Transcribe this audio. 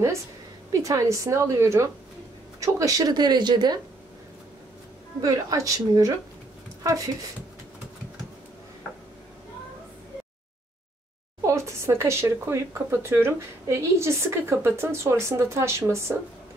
Bir tanesini alıyorum. Çok aşırı derecede böyle açmıyorum. Hafif. Ortasına kaşarı koyup kapatıyorum. İyice sıkı kapatın. Sonrasında taşmasın.